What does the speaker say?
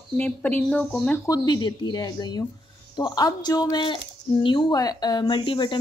अपने परिंदों को मैं ख़ुद भी देती रह गई हूँ। तो अब जो मैं न्यू मल्टीविटामिन।